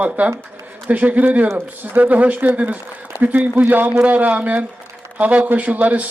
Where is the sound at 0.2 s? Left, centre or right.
Right.